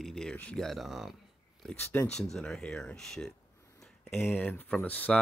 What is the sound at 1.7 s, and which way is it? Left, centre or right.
Speech, left.